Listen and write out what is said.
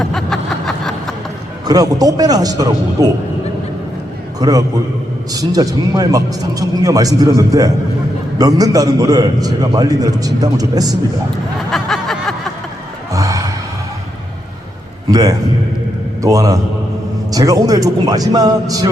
그래갖고 또 빼라 하시더라고 또. 그래갖고 진짜 정말 막 삼천궁녀 말씀드렸는데 넣는다는 거를 제가 말리느라 좀 진땀을 좀 뺐습니다. 네, 또 하나 제가 오늘 조금 마지막 지역.